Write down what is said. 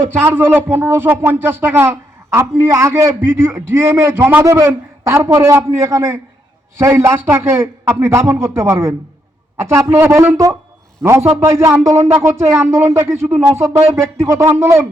Charge হলো 1550 টাকা। আপনি আগে ডিএমএ জমা দেবেন, তারপরে আপনি এখানে সেই লাশটাকে আপনি দাফন করতে পারবেন। আচ্ছা আপনারা বলুন তো, নওশাদ ভাই যে আন্দোলনটা করছে, এই আন্দোলনটা কি শুধু নওশাদ ভাইয়ের ব্যক্তিগত আন্দোলন?